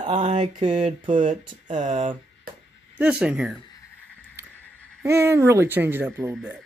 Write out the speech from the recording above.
I could put this in here and really change it up a little bit.